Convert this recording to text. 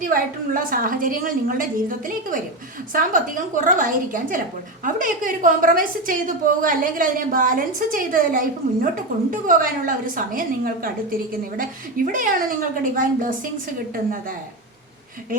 ആയിട്ടുള്ള സാഹചര്യങ്ങൾ നിങ്ങളുടെ ജീവിതത്തിലേക്ക് വരും. സാമ്പത്തികം കുറവായിരിക്കാം ചിലപ്പോൾ. അവിടെയൊക്കെ ഒരു കോംപ്രമൈസ് ചെയ്തു പോവുക, അല്ലെങ്കിൽ അതിനെ ബാലൻസ് ചെയ്ത് ലൈഫ് മുന്നോട്ട് കൊണ്ടുപോകാനുള്ള ഒരു സമയം നിങ്ങൾക്ക് അടുത്തിരിക്കുന്നു. ഇവിടെയാണ് നിങ്ങൾക്ക് ഡിവൈൻ ബ്ലെസ്സിങ്സ് കിട്ടുന്നത്.